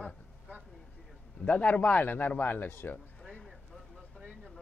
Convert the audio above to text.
Как не интересно? Да нормально, нормально все. Настроение.